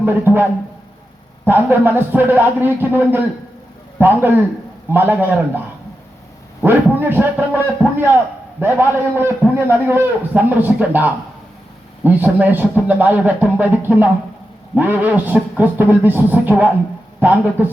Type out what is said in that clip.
വരുത്തുവാൻ താങ്കൾ മനസ്സോടെ ആഗ്രഹിക്കുന്നുവെങ്കിൽ താങ്കൾ മല കയറണ്ട. ഒരു പുണ്യക്ഷേത്രങ്ങളോ പുണ്യ ദേവാലയങ്ങളോ പുണ്യ നദികളോ സന്ദർശിക്കണ്ട. ഈ സന്ദേശത്തിന്റെ നായകത്വം വഹിക്കുന്ന യേശു ക്രിസ്തുവിൽ വിശ്വസിക്കുവാൻ താങ്കൾക്ക്.